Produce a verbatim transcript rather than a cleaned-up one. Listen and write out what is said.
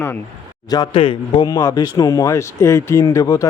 যাতে ব্রহ্মা, বিষ্ণু, মহেশ এই তিন দেবতা।